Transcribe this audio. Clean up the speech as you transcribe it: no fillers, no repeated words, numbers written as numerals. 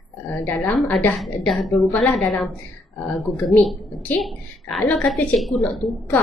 Dalam dah berubahlah dalam Google Meet. Okey. Kalau kata cikgu nak tukar.